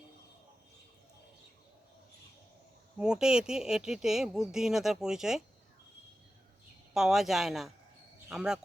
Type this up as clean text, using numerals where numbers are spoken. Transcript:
মোটে এটিতে বুদ্ধিহীনতার পরিচয় পাওয়া যায় না। আমরা।